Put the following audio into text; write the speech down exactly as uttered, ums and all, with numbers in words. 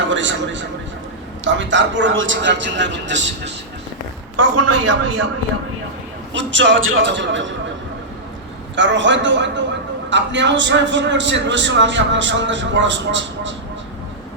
করেছেন। তো আমি তারপরে বলছি গার্জেনদের উদ্দেশ্যে, কখনোই আপনি উচ্চ আওয়াজে কথা বলবেন, কারণ হয়তো আপনি এমন সময় ফোন করছেন, ওই সময় আমি আপনার সন্তানকে পড়া শুনছি।